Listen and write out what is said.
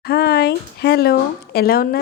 Hi, hello, ఎలా ఉన్నారు?